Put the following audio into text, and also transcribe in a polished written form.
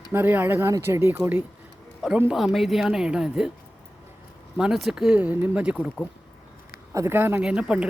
நிறைய அழகான செடி கொடி, ரொம்ப அமைதியான இடம் இது. மனசுக்கு நிம்மதி கொடுக்கும். அதுக்காக நாங்கள் என்ன பண்ணுறது?